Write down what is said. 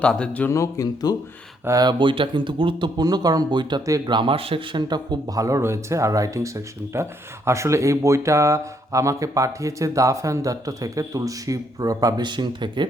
তাদের জন্য কিন্তু বইটা কিন্তু গুরুত্বপূর্ণ, কারণ বইটাতে গ্রামার সেকশনটা খুব ভালো রয়েছে আর রাইটিং সেকশনটা। আসলে এই বইটা আমাকে পাঠিয়েছে দাফ অ্যান্ড দত্ত থেকে, তুলসী পাবলিশিং থেকে।